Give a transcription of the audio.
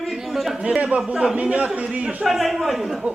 Не треба було міняти рішення. Наталя Іванівна.